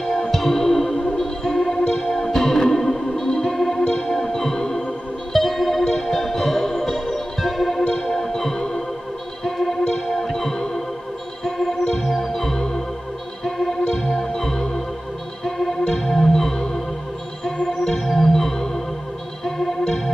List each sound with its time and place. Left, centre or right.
0.3 s music: centre
3.5 s organ: centre
5.3 s music: centre
11.7 s organ: centre
13.4 s music: centre
13.7 s music: centre
14.2 s organ: centre
15.4 s music: centre
17.7 s music: centre
19.4 s organ: centre